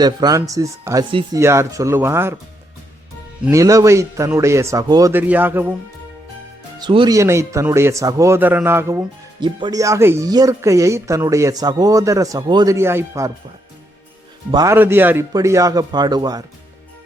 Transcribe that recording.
Francis அசிசியார் சொல்லுவார், நிலவை தன்னுடைய சகோதரியாகவும் சூரியனை தன்னுடைய சகோதரனாகவும் இப்படியாக இயற்கையை தன்னுடைய சகோதர சகோதரியாய் பார்ப்பார். பாரதியார் இப்படியாக பாடுவார்.